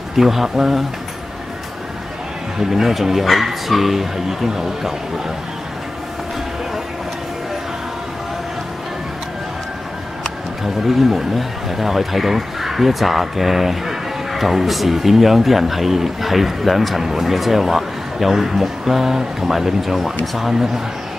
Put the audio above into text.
雕刻啦，裏面咧仲要好似係已經係好舊㗎啦。透過呢啲門咧，大家可以睇到呢一紮嘅舊時點樣啲人係兩層門嘅，即係話有木啦，同埋裏邊仲有橫山啦。